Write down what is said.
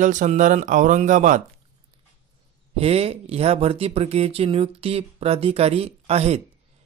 जलसंधारण, औरंगाबाद हे ह्या भरती प्रक्रियेचे नियुक्ती प्राधिकारी आहेत.